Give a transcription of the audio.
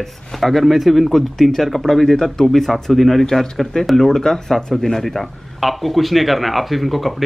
अगर मैं सिर्फ इनको 3-4 कपड़ा भी देता तो भी 700 दिनारी चार्ज करते, लोड का 700 दिनारी था। आपको कुछ नहीं करना है, आप सिर्फ इनको कपड़े।